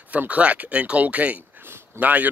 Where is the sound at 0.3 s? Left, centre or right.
Right.